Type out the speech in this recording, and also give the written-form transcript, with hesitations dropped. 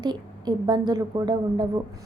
ఇబ్బందులు కూడా ఉండవు.